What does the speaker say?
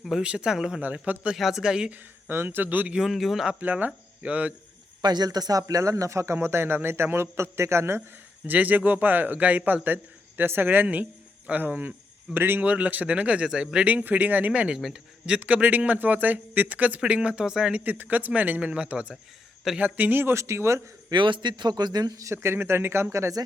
भविष्य चांगलं होणार आहे. फक्त ह्याच गायींचं दूध घेऊन घेऊन आपल्याला पाहिजे तसा आपल्याला नफा कमवता येणार नाही. त्यामुळं प्रत्येकानं जे जे गायी पाळतायत त्या सगळ्यांनी ब्रिडिंगवर लक्ष देणं गरजेचं आहे. ब्रिडिंग, फिडिंग आणि मॅनेजमेंट. जितकं ब्रिडिंग महत्त्वाचं आहे तितकंच फिडिंग महत्त्वाचं आहे आणि तितकंच मॅनेजमेंट महत्त्वाचं आहे. तर ह्या तिन्ही गोष्टीवर व्यवस्थित फोकस देऊन शेतकरी मित्रांनी काम करायचं आहे.